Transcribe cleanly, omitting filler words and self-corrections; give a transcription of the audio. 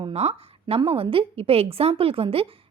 நம்ம வந்து இப்போ எக்ஸாம்பிளுக்கு வந்து